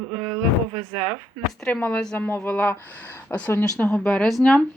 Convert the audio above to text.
Левовий зев. Не стрималась, замовила сонячного березня.